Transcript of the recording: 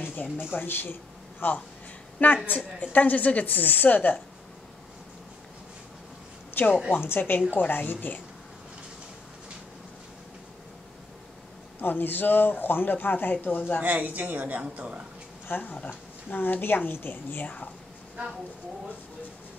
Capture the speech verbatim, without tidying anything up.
一点没关系，好，那这但是这个紫色的就往这边过来一点。哦，你说黄的怕太多是吧？哎，已经有两朵了。还好了，让它亮一点也好。那我我我。